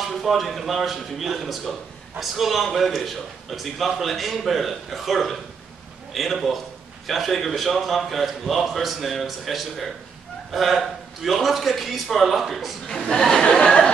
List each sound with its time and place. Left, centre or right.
0.0 s speech: centre
13.1 s speech: centre
13.4 s a sound: left